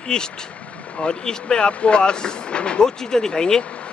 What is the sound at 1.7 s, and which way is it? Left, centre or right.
Speech, left.